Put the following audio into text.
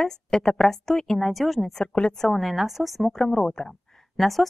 – это простой и надежный циркуляционный насос с мокрым ротором. Насос